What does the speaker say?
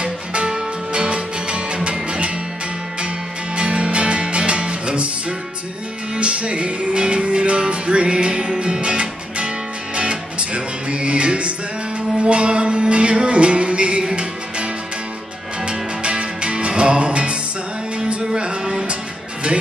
A certain shade of green. Tell me, is there one you need? All signs around, they